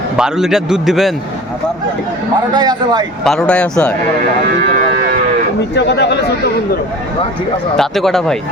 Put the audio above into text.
12 litre দুধ দিবেন? 12টাই আছে ভাই। 12টাই আছে। মিথ্যা কথা বলে 14-15। দাঁতে কটা ভাই?